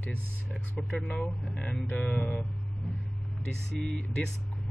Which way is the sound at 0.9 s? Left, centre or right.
Left.